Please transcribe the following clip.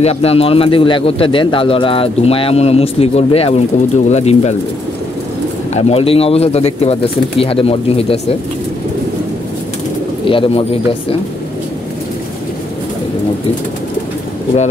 যদি আপনার নর্মালিগুলো একত্রে দেন তাহলে ওরা ধুমায় এমন মুসলি করবে এবং কবুতরগুলো ডিম পারবে। আর মল্টিং অবস্থা তো দেখতে পাচ্ছেন কি হারে মল্টিং হইতেছে, এই হারে মল্টিং হইতেছে, মল্টিং পুরো।